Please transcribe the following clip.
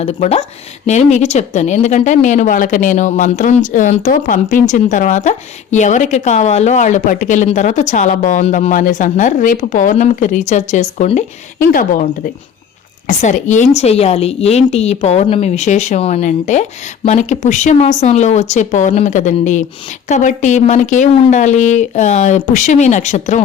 కూడా నేను మీకు చెప్తాను. ఎందుకంటే నేను వాళ్ళకి మంత్రంతో పంపించిన తర్వాత ఎవరికి కావాలో వాళ్ళు పట్టుకెళ్ళిన తర్వాత చాలా బాగుందమ్మా అనేసి అంటున్నారు. రేపు పౌర్ణమికి రీఛార్జ్ చేసుకోండి, ఇంకా బాగుంటుంది. సరే, ఏం చెయ్యాలి, ఏంటి ఈ పౌర్ణమి విశేషం అని అంటే, మనకి పుష్యమాసంలో వచ్చే పౌర్ణమి కదండి. కాబట్టి మనకేం ఉండాలి, పుష్యమి నక్షత్రం.